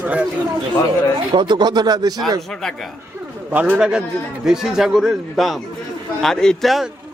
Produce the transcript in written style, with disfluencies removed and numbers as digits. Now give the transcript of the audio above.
কতটা দেশি? 1200 টাকা। 1200 টাকা দেশি ছাগলের দাম। আর এটা?